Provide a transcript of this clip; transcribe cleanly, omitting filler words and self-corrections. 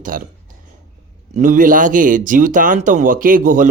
నువ్విలాగే జీవితాంతం ఒకే గుహలో.